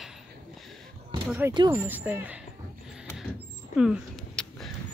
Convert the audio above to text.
What do I do on this thing?